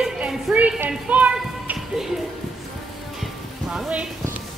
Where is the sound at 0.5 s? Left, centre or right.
Centre.